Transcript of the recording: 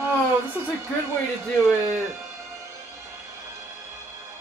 Oh, this is a good way to do it.